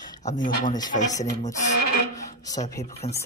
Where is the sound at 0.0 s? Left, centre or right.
Centre.